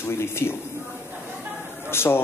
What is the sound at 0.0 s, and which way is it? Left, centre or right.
Speech, left.